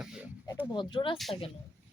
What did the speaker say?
এত ভদ্র রাস্তা কেন?